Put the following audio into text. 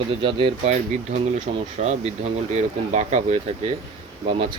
যাদের পায়ের বৃদ্ধাঙ্গুলের সমস্যা, বৃদ্ধাঙ্গুলটি এরকম বাঁকা হয়ে থাকে বা মাঝ।